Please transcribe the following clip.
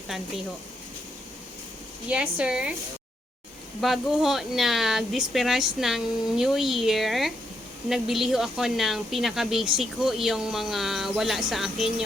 Importante ho. Yes, sir. Bago ho nag-disperas ng New Year, nagbili ho ako ng pinaka-basic ho, yung mga wala sa akin.